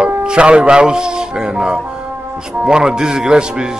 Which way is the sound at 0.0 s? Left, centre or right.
Centre.